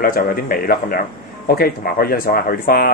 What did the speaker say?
啦，就有啲味啦咁樣。OK，同埋可以欣賞下佢啲花。